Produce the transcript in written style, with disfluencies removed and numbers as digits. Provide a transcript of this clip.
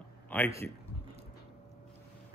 I